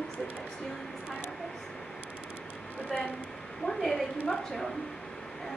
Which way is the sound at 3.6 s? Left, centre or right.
Centre.